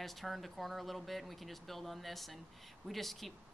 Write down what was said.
Has turned the corner a little bit, and we can just build on this, and we just keep.